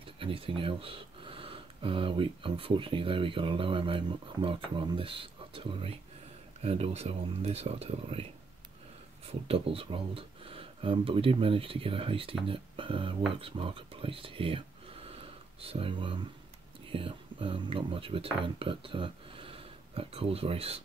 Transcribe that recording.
Anything else. We unfortunately though we got a low ammo marker on this artillery and also on this artillery for doubles rolled. But we did manage to get a hasty net works marker placed here. So yeah, not much of a turn, but that caused very